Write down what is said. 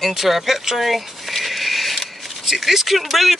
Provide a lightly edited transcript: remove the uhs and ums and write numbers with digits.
Into our petrol. See, this can really